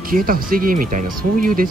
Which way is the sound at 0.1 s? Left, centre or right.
Right.